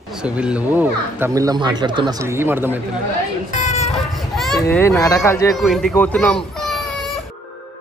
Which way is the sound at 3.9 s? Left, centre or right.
Centre.